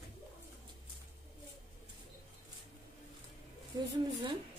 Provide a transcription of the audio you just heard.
Gözümüzün.